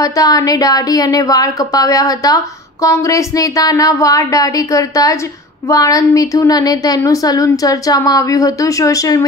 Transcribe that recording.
હતા અને દાઢી અને વાળ કપાવ્યા હતા. કોંગ્રેસ નેતાના વાળ દાઢી કરતા જ વાણંદ મિથુન અને તેનું સલૂન ચર્ચામાં આવ્યું હતું. સોશિયલ.